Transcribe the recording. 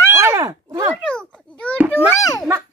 ओए, उठा। ना, ना।